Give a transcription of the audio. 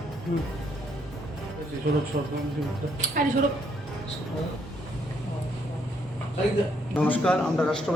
নমস্কার, আমরা রাষ্ট্র।